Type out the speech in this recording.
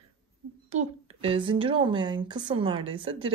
Bu zincir olmayan kısımlarda ise direkt